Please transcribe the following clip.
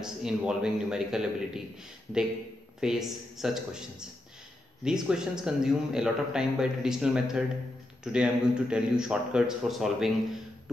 Involving numerical ability, they face such questions. These questions consume a lot of time by traditional method. Today I am going to tell you shortcuts for solving.